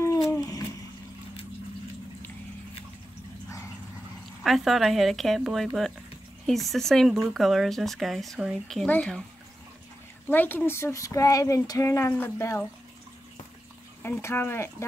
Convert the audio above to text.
I thought I had a Catboy, but he's the same blue color as this guy, so I can't tell. Like and subscribe and turn on the bell. And comment down.